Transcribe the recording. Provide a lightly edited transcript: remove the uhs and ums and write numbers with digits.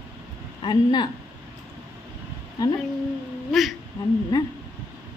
అన్న అన్న అన్న.